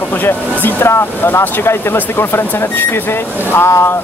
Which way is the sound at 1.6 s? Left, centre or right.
Left.